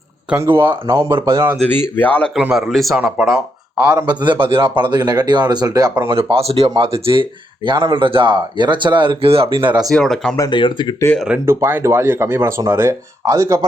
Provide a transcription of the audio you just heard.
Kanguva November 14ஆம் தேதி வியாழக்கிழமை release ஆன படம். ஆரம்பத்துலேருந்தே பார்த்தீங்கன்னா படத்துக்கு நெகட்டிவான ரிசல்ட்டு, அப்புறம் கொஞ்சம் பாசிட்டிவாக மாற்றுச்சு. ஞானவேல் ராஜா இறைச்சலாக இருக்குது அப்படின்னு ரசிகரோட கம்ப்ளைண்ட்டை எடுத்துக்கிட்டு 2 பாயிண்ட் வால்யூ கம்மி பண்ண சொன்னார். அதுக்கப்புறம்.